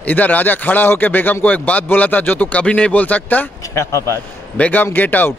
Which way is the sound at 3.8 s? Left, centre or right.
Left.